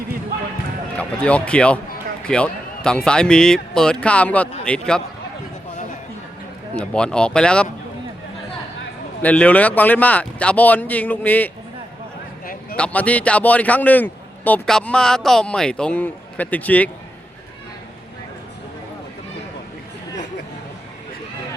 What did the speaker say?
กลับมาที่ออกเขียว เขียวทางซ้ายมีเปิดข้ามก็ติดครับ บอลออกไปแล้วครับ เล่นเร็วเลยครับกวางเล่นมาจ่าบอลยิงลูกนี้ กลับมาที่จ่าบอลอีกครั้งหนึ่งตบกลับมาก็ไม่ตรงแพทริกชิก